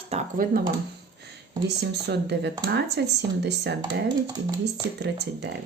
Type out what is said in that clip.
Так, видно вам? 819, 79 і 239.